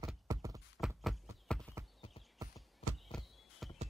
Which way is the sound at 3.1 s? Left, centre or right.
Centre.